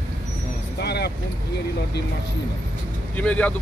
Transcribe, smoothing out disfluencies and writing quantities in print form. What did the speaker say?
Starea pompierilor din mașină. Imediat.